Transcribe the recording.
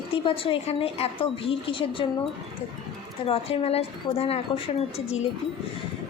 দেখতেই পাচ্ছ এখানে এত ভিড় কিসের জন্য? তো রথের মেলার প্রধান আকর্ষণ হচ্ছে জিলেপি।